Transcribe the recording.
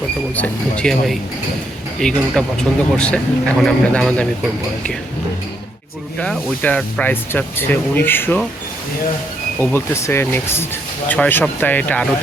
কথা বলছে। জিয়া ভাই এই গরুটা পছন্দ করছে, এখন আমরা দামাদামি করবো আর কি। গরুটা ওইটার প্রাইস চাচ্ছে 1900, ও বলতেছে নেক্সট 6 সপ্তাহে এটা আরও।